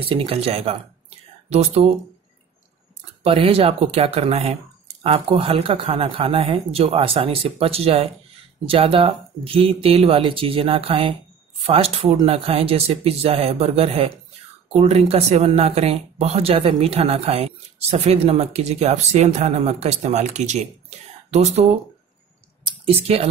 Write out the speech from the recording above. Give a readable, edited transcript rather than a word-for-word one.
से निकल जाएगा। दोस्तों, परहेज आपको क्या करना है, आपको हल्का खाना खाना है जो आसानी से पच जाए। ज़्यादा घी तेल वाली चीज़ें ना खाएं, फास्ट फूड ना खाएं जैसे पिज़्ज़ा है, बर्गर है, कोल्ड ड्रिंक का सेवन ना करें, बहुत ज़्यादा मीठा ना खाएं। सफ़ेद नमक की जगह आप सेंधा नमक का इस्तेमाल कीजिए। दोस्तों, इसके